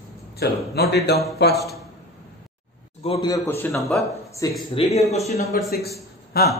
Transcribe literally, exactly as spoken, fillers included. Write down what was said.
Chalo, note it down fast. Go to your question number six. Read your question number six. हाँ.